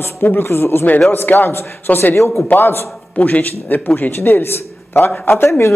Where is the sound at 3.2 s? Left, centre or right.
Left.